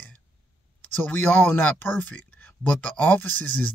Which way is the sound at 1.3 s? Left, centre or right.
Left.